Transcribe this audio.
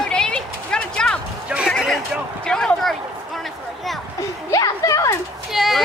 Davey, you gotta jump. Jump, man, jump. I'm gonna throw you. I'm gonna throw you. No. Yeah, throw him. Yeah.